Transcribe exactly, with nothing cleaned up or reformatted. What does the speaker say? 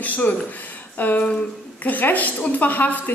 Schön. Ähm, gerecht und wahrhaftig.